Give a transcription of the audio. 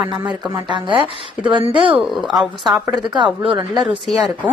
பண்ணாமல் இருக்க மாட்டாங்க. இது வந்து சாப்பிட்றதுக்கு அவ்வளோ நல்ல ருசியாக இருக்கும்.